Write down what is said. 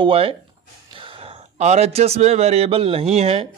हुआ है। RHS में वेरिएबल नहीं है।